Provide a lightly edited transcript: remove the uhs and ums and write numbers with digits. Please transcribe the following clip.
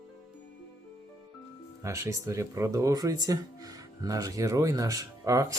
Наша історія продовжується. Наш герой, наш Акс.